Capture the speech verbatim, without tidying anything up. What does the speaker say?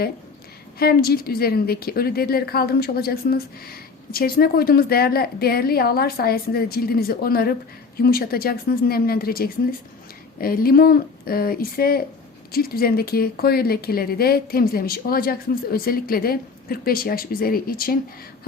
Hem cilt üzerindeki ölü derileri kaldırmış olacaksınız. İçerisine koyduğumuz değerli, değerli yağlar sayesinde de cildinizi onarıp yumuşatacaksınız, nemlendireceksiniz. E, limon e, ise cilt üzerindeki koyu lekeleri de temizlemiş olacaksınız. Özellikle de kırk beş yaş üzeri için.